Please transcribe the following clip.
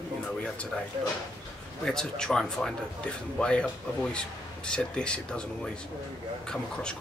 We had today, but we had to try and find a different way. I've always said this, it doesn't always come across.